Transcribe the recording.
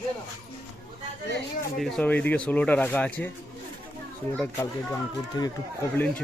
এদিকে সব এইদিকে 16টা রাখা আছে। 16টা কালকে গাংপুর থেকে একটু প্রবলেম ছিল।